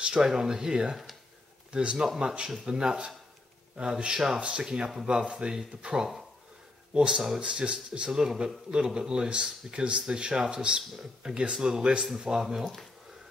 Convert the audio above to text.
Straight onto here, there's not much of the nut, the shaft sticking up above the prop. Also, it's a little bit loose because the shaft is, I guess, a little less than 5 mil.